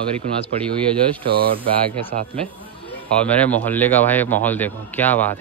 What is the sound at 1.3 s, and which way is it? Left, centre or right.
Speech, right.